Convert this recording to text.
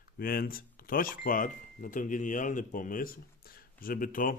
Więc ktoś wpadł na ten genialny pomysł, żeby to